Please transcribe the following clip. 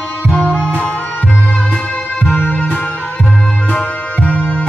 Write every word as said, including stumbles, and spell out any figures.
(no speech)